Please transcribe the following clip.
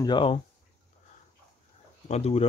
Já, ó. Madurando.